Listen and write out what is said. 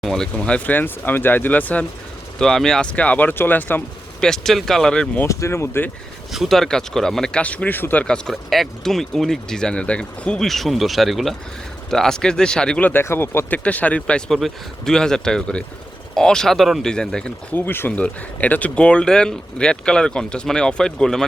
আলাইকুম। Hi friends, আমি জাহিদুল হাসান। তো আমি আজকে আবার চলে আসলাম পেস্টেল কালারের মসলিনের মধ্যে সুতার কাজ করা, মানে কাশ্মীরি সুতার কাজ করা, একদমই ইউনিক ডিজাইনের। দেখেন খুবই সুন্দর শাড়িগুলো। তো আজকে যে শাড়িগুলো দেখাবো প্রত্যেকটা শাড়ির প্রাইস পড়বে 2000 টাকা করে। অসাধারণ ডিজাইন, দেখেন খুবই সুন্দর। এটা হচ্ছে গোল্ডেন রেড কালারের কন্ট্রাস্ট, মানে off white golden.